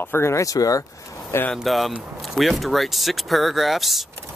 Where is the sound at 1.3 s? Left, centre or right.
Left.